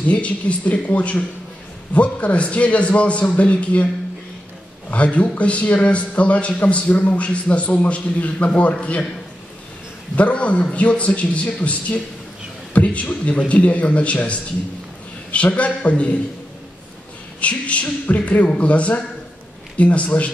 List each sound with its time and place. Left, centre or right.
0.0 s a man's voice: left
4.9 s a man's voice: left
10.1 s a man's voice: left
17.4 s a man's voice: left